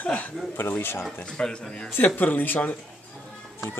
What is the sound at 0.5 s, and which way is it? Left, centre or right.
Speech, left.